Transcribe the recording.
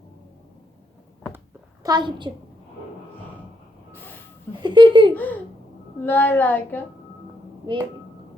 Takipçim. Ne alaka? Benim.